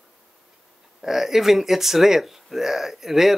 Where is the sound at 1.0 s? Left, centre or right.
Centre.